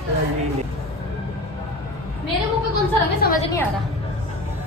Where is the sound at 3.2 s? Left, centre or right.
Left.